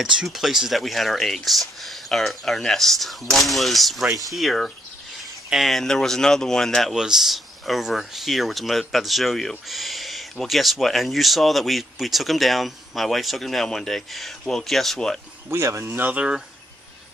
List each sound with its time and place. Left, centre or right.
0.0 s speech: centre
7.0 s speech: centre
15.5 s speech: right
15.9 s speech: right